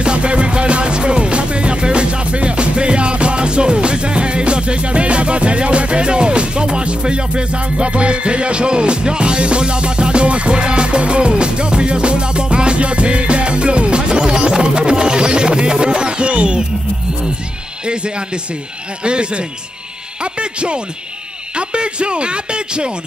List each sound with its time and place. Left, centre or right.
0.0 s music: right
17.8 s speech: right